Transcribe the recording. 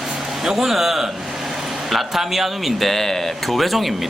요거는 라타미아눔인데 교배종입니다.